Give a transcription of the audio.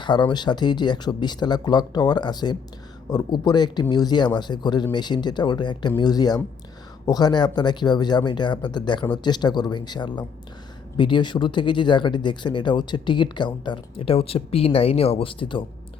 হারামের সাথেই যে 120 তলা ক্লক টাওয়ার আছে, ওর উপরে একটি মিউজিয়াম আছে, ঘড়ির মেশিন যেটা, ওটা একটা মিউজিয়াম। ওখানে আপনারা কীভাবে যাবেন এটা আপনাদের দেখানোর চেষ্টা করবো ইনশাআল্লাহ। ভিডিও শুরু থেকে যে জায়গাটি দেখছেন এটা হচ্ছে টিকিট কাউন্টার, এটা হচ্ছে P9-এ অবস্থিত।